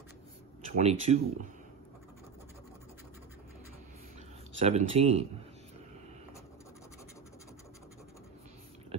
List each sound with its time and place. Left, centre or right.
0.7 s speech: right
4.6 s speech: centre